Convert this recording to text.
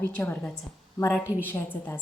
च्या वर्गाचा मराठी विषयाचा तास.